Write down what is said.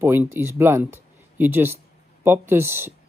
point is blunt, you just pop this